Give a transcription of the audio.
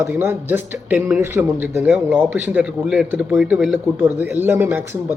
பார்த்தீங்கன்னா ஜஸ்ட் 10 மினிட்ஸில் முடிஞ்சிடுதுங்க. உங்களை ஆப்ரேஷன் தேட்டருக்கு உள்ளே எடுத்துகிட்டு போயிட்டு வெளில கூட்டு வரது எல்லாமே மேக்ஸிமம்.